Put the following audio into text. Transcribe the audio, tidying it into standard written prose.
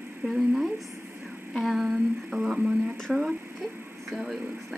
Really nice and a lot more natural. Okay, so it looks like.